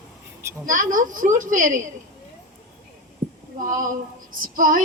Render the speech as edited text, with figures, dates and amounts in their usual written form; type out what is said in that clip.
ನಾನು fruit fairy. Wow, spa.